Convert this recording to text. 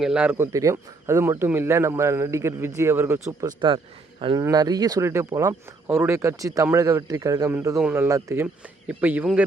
எல்லாருக்கும் தெரியும். அது மட்டும் இல்லை, நம்ம நடிகர் விஜய் அவர்கள் சூப்பர் ஸ்டார், நிறைய சொல்லிகிட்டே போகலாம். அவருடைய கட்சி தமிழக வெற்றி கழகம்ன்றது உங்களுக்கு நல்லா தெரியும். இப்போ இவங்க.